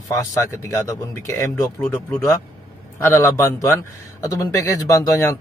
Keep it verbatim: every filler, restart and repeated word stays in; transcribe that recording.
Fasa ketiga ataupun B K M dua ribu dua puluh dua adalah bantuan ataupun package bantuan yang